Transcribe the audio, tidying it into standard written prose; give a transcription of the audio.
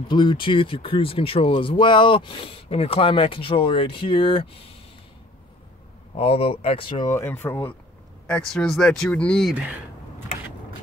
Bluetooth, your cruise control as well, and your climate control right here. All the extra little info extras that you would need.